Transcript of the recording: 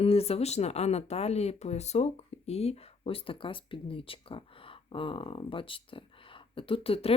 Не завишена, а на талії поясок і ось така спідничка. Бачите, тут треба.